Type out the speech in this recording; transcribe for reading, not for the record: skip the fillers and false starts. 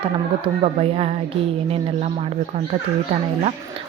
ನಮಗೂ ತುಂಬ ಭಯ ಆಗಿ ಏನೇನೆಲ್ಲ ಮಾಡಬೇಕು ಅಂತ ತಿಳಿತಾನೆ ಇಲ್ಲ.